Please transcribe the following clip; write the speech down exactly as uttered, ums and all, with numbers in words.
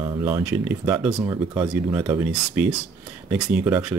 Um, launching. If that doesn't work because you do not have any space, next thing you could actually